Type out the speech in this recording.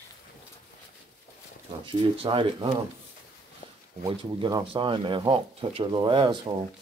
Now she excited now. Wait till we get outside and that hawk touch her little asshole.